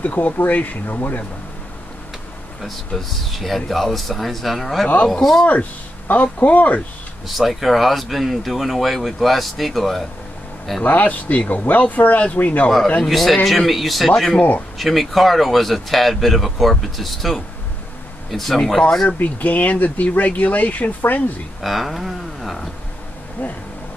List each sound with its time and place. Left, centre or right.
0.0 s speech: left
3.0 s speech: centre
5.0 s speech: centre
5.5 s speech: left
7.2 s speech: centre
10.8 s speech: left
13.1 s speech: centre
14.1 s speech: centre
14.8 s speech: centre
19.0 s speech: left
21.5 s speech: centre
23.4 s speech: left